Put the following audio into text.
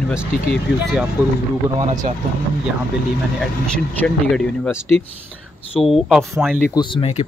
University के view से आपको रूबरू करवाना चाहता हूँ। यहाँ पे ली मैंने एडमिशन चंडीगढ़ यूनिवर्सिटी। सो अब फाइनली कुछ समय के।